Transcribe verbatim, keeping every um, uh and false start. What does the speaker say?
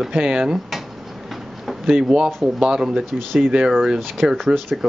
The pan. The waffle bottom that you see there is characteristic.